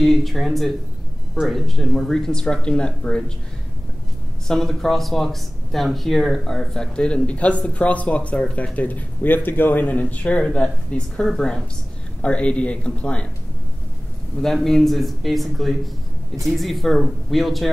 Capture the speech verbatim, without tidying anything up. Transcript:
Transit bridge, and we're reconstructing that bridge. Some of the crosswalks down here are affected, and because the crosswalks are affected, we have to go in and ensure that these curb ramps are A D A compliant. What that means is basically it's easy for wheelchair